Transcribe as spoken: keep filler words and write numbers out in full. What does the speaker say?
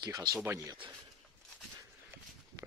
Их особо нет.